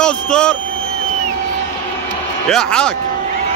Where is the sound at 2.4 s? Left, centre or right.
Centre.